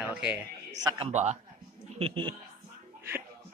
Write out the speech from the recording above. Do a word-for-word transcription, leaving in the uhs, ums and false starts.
โอเค สักกำบ่อ